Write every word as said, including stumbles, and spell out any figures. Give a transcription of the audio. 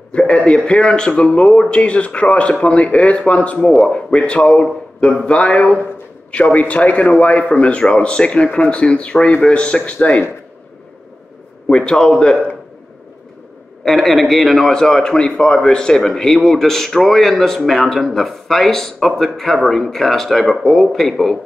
At the appearance of the Lord Jesus Christ upon the earth once more, we're told the veil shall be taken away from Israel. In Second Corinthians three verse sixteen, we're told that, and, and again in Isaiah twenty-five verse seven, he will destroy in this mountain the face of the covering cast over all people.